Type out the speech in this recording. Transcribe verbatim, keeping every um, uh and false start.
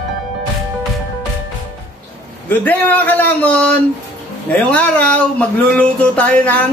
Good day mga kalamon! Ngayong araw, magluluto tayo ng